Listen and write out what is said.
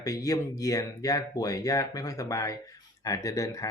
ไปเยี่ยมเยียนญาติป่วยญาติไม่ค่อยสบาย อาจจะเดินทาง